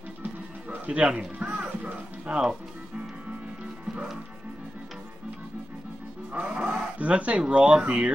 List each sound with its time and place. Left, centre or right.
0.2 s music: right
6.3 s speech: right